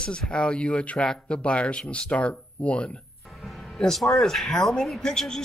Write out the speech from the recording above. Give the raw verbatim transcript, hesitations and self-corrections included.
Is how you attract the buyers from start one. And as far as how many pictures you